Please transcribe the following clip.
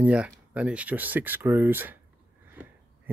And yeah, then it's just 6 screws.